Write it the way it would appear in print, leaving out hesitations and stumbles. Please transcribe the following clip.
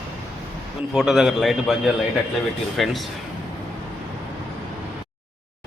Photo దగ్గర light బంద్ చేయాలి, light అట్లే పెట్టిరు ఫ్రెండ్స్.